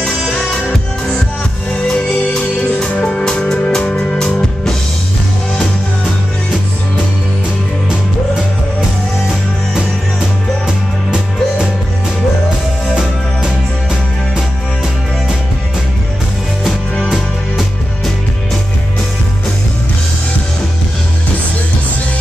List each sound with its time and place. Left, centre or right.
3.0 s music: centre
17.1 s music: centre